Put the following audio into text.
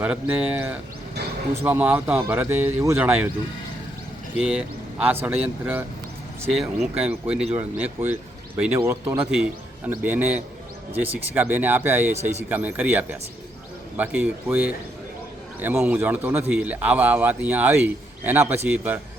ભરતને પૂછવામાં આવતા ભરતે એવું જણાવ્યું હતું કે આ ષડયંત્ર છે, હું કંઈ કોઈની જોડે મેં કોઈ ભાઈને ઓળખતો નથી અને બેને જે શિક્ષિકા બેને આપ્યા એ સહી સિક્કા મેં કરી આપ્યા છે, બાકી કોઈ એમાં હું જાણતો નથી. એટલે આ વાત અહીંયા આવી એના પછી.